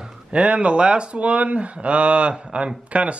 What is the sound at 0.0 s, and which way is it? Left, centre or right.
A man's voice, right.